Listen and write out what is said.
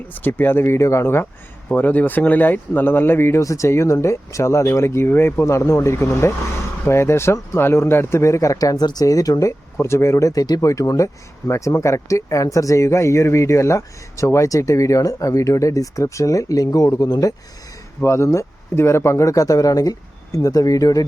Skip ചെയ്യാതെ video കാണുക. ഓരോ ദിവസങ്ങളിലായി നല്ല നല്ല വീഡിയോസ് ചെയ്യുന്നുണ്ട് ഇൻഷാല്ലാ. അതേപോലെ ഗിവ് അവേ ഇപ്പോൾ നടന്നുകൊണ്ടിരിക്കുന്നുണ്ട്. അപ്പോൾ ഏകദേശം 400-ന്റെ അടുത്ത് പേര് കറക്റ്റ് ആൻസർ ചെയ്തിട്ടുണ്ട്. കുറച്ച് പേരുടെ തെറ്റിപ്പോയിട്ടുമുണ്ട്. Maximum correct answer ചെയ്യുക. ഈ ഒരു വീഡിയോ അല്ല, ചൊവ്വാഴ്ച ഇട്ട വീഡിയോ ആണ്. ആ വീഡിയോയുടെ ഡിസ്ക്രിപ്ഷനിൽ ലിങ്ക് കൊടുക്കുന്നുണ്ട്. അപ്പോൾ അതൊന്ന് ഇതുവരെ പങ്കെടുക്കാത്തവരാണെങ്കിൽ ഇന്നത്തെ വീഡിയോയുടെ